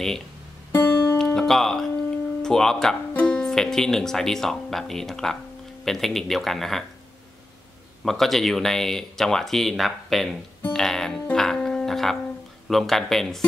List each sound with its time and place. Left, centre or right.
0.7 s music: left
1.1 s music: centre
2.4 s speech: centre
3.1 s speech: centre
8.0 s speech: centre
11.3 s music: centre
12.6 s speech: centre